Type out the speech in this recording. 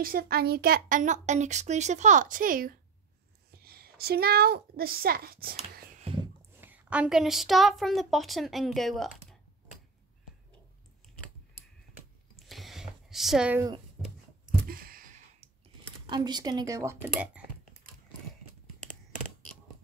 And you get an exclusive heart too. So now the set. I'm going to start from the bottom and go up. So I'm just going to go up a bit.